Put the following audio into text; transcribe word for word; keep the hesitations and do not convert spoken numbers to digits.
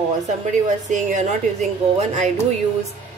Somebody was saying you are not using Goan. I do use.